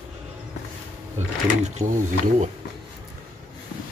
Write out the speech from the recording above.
Please close the door.